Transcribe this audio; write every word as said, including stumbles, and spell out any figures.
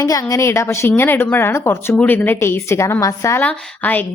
അങ്ങനെ ഇടാം, പക്ഷെ ഇങ്ങനെ ഇടുമ്പോഴാണ് കുറച്ചും കൂടി ഇതിന്റെ ടേസ്റ്റ്. കാരണം മസാല ആ എഗ്.